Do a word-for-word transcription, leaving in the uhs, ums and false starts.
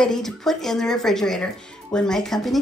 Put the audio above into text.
Ready to put in the refrigerator. When my company